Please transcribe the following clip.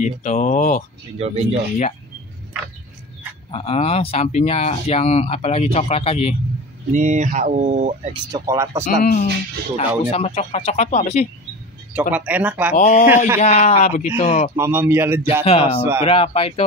Gitu. Benjol-benjol. Iya. Sampingnya yang apalagi coklat lagi. Ini HUX Chocolatos, Bang. Itu daunnya. Sama coklat-coklat tuh apa sih? Coklat enak, Bang. Oh iya, begitu. Mama Mia Lejatos, Bang. Berapa itu?